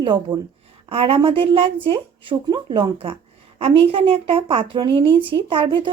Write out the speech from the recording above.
লবণ, আর আমাদের লাগছে শুকনো লঙ্কা। আমি এখানে একটা পাত্র নিয়ে নিয়েছি, তার ভেতর।